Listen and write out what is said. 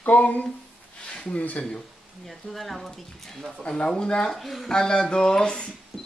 Con un incendio. Ya, tú da la voz, hijita. A la una, a las dos.